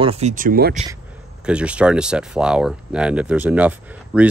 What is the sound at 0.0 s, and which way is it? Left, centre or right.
Speech, right.